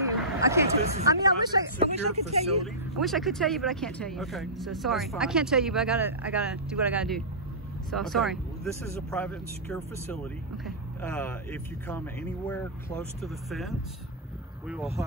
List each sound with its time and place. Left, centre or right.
0.0 s a sound: centre
1.0 s speech: centre
2.6 s speech: centre